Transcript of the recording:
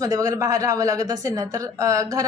मध्ये वगैरे बाहेर राहावं लागत असेल ना, तर घरात.